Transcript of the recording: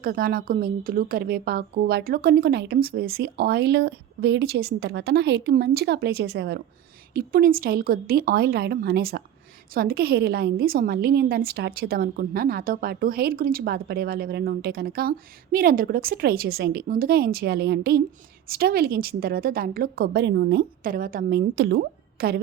చక్కగా నాకు మెంతులు, కరివేపాకు వాటిలో కొన్ని కొన్ని ఐటెమ్స్ వేసి ఆయిల్ వేడి చేసిన తర్వాత నా హెయిర్కి మంచిగా అప్లై చేసేవారు. ఇప్పుడు నేను స్టైల్ కొద్దీ ఆయిల్ రాయడం మానేసా. సో, అందుకే హెయిర్ ఇలా అయింది. సో, మళ్ళీ నేను దాన్ని స్టార్ట్ చేద్దాం అనుకుంటున్నా. నాతో పాటు హెయిర్ గురించి బాధపడే వాళ్ళు ఎవరైనా ఉంటే కనుక మీరందరూ కూడా ఒకసారి ట్రై చేసేయండి. ముందుగా ఏం చేయాలి అంటే స్టవ్ వెలిగించిన తర్వాత దాంట్లో కొబ్బరి నూనె, తర్వాత మెంతులు,